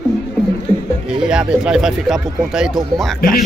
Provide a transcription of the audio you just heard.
E a arbitragem vai ficar por conta aí do Macaxeira.